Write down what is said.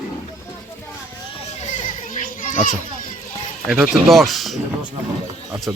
আচ্ছা, এটা হচ্ছে 10। এটা 10 নম্বর ভাই। আচ্ছা।